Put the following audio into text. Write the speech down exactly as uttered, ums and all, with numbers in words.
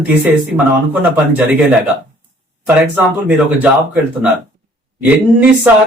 తీసేసి మనం అనుకున్న పని జరిగేలాగా. ఫర్ ఎగ్జాంపుల్, మీరు ఒక జాబ్కి వెళ్తున్నారు. ఎన్నిసార్లు.